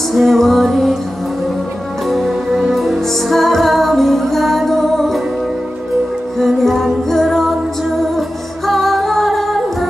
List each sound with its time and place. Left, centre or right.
0.1 s female singing: centre
2.0 s music: centre
6.3 s music: centre